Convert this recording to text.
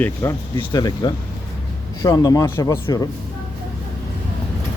Ekran, dijital ekran. Şu anda marşa basıyorum.